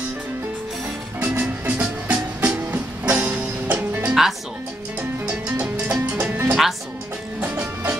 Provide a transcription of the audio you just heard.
Aso. Aso.